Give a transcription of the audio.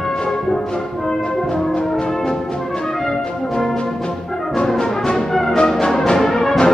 (no speech)